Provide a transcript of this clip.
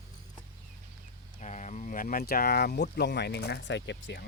เหมือนมันจะมุดลงหน่อยหนึ่งนะ ใส่เก็บเสียง